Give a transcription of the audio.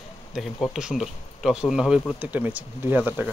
দেখেন কত সুন্দর টপস ওড়না হবে, প্রত্যেকটা ম্যাচিং 2000 টাকা।